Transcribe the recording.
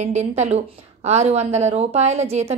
రెండింతలు 600 రూపాయల జీతం.